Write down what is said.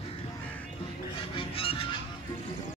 (no speech)